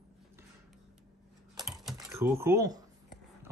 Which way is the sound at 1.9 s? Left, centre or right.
Centre.